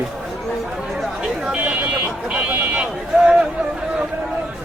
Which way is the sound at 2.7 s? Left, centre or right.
Right.